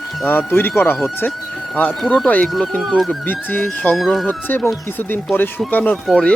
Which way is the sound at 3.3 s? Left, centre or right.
Left.